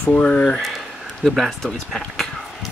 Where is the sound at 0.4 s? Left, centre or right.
Centre.